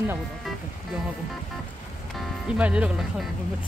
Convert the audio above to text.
있나 보다. 어쨌든 구경하고 이마에 내려갈라 하는 거.